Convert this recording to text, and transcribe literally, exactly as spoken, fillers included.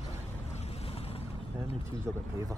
Them new tees a bit braver.